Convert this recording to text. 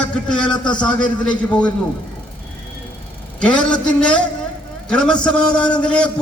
കിട്ടുകയില്ലാത്ത സാഹചര്യത്തിലേക്ക് പോകുന്നു. കേരളത്തിന്റെ ക്രമസമാധാന നിലയെ.